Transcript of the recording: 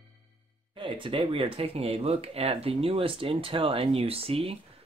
Okay, today we are taking a look at the newest Intel NUC.